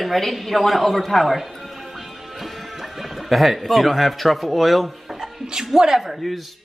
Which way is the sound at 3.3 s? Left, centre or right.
Centre.